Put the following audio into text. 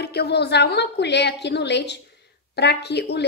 Que eu vou usar uma colher aqui no leite para que o